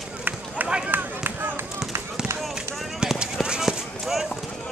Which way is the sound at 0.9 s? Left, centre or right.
Right.